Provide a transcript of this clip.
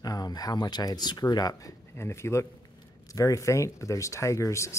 how much I had screwed up. And if you look, it's very faint, but there's tigers